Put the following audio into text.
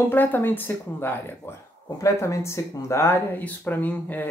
Completamente secundária agora. Completamente secundária, isso para mim é